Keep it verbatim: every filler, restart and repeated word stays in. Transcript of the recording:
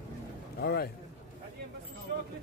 All right.